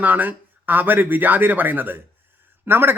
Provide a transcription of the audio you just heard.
എന്നാണ് അവർ വിജാതിര് പറയുന്നത്. നമ്മുടെ.